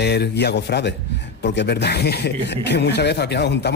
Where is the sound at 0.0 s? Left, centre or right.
Left.